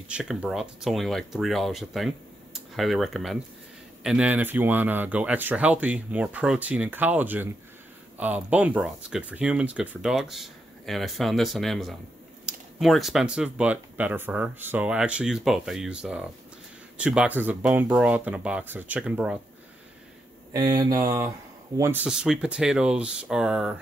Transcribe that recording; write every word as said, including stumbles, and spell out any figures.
Chicken broth. It's only like three dollars a thing. Highly recommend. And then if you wanna go extra healthy, more protein and collagen, uh, bone broth. It's good for humans, good for dogs. And I found this on Amazon. More expensive, but better for her. So I actually use both. I use, uh, two boxes of bone broth and a box of chicken broth. And, uh, once the sweet potatoes are